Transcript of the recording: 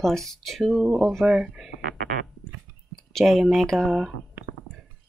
Plus 2 over j omega.